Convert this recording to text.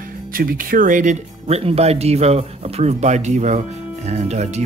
To be curated, written by Devo, approved by Devo, and